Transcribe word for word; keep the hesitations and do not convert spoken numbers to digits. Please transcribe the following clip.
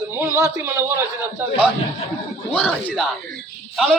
மூணு மாசத்துக்கு முன்ன ஊற வச்சு. ஊற வச்சுதா? கலர்.